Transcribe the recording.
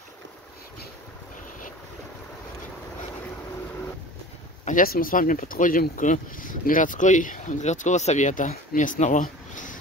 А сейчас мы с вами подходим к городского совета местного.